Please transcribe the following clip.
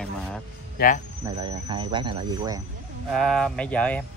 Mà Dạ. Này là hai bác này là gì của em? À, mẹ vợ em.